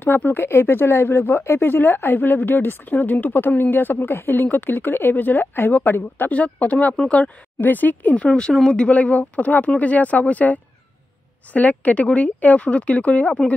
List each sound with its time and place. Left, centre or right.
0.0 s speech: left
8.3 s speech: centre